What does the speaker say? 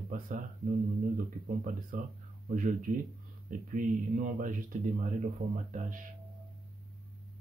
Pas ça, nous ne nous occupons pas de ça aujourd'hui. Et puis, nous, on va juste démarrer le formatage.